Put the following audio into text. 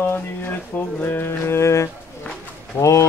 Ние.